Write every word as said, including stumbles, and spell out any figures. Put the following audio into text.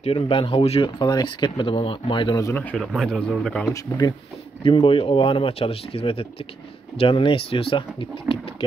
Diyorum ben havucu falan eksik etmedim ama maydanozunu. Şöyle maydanoz orada kalmış. Bugün gün boyu Ova Hanım'a çalıştık, hizmet ettik. Canı ne istiyorsa gittik gittik.